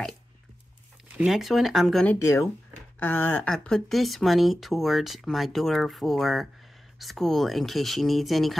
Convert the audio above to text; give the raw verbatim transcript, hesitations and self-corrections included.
Right. Next one I'm gonna do, uh, I put this money towards my daughter for school in case she needs any kind.